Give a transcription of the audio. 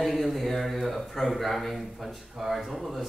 In the area of programming, punch cards, all of those.